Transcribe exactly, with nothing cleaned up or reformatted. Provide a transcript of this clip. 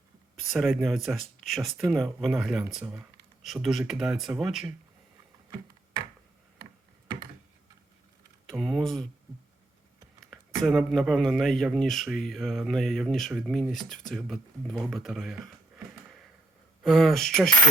Середня оця частина, вона глянцева, що дуже кидається в очі. Тому це, напевно, найявніший, найявніша відмінність в цих двох батареях. Що ще?